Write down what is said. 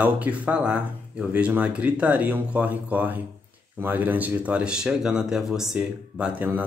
O que falar, eu vejo uma gritaria, um corre-corre, uma grande vitória chegando até você, batendo na